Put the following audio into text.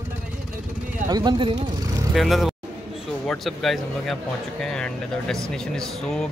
अभी बंद करिए ना। So what's up guys, हम लोग यहाँ पहुँच चुके हैं and the destination is so.